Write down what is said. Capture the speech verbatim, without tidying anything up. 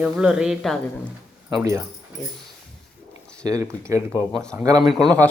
எவ்வளோ ரேட் ஆகுதுன்னு. அப்படியா? எஸ். சரி, போய் கேட்டு பார்ப்போம். சங்கரா மீன் குழம்பு.